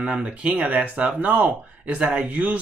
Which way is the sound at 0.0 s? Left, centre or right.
Right.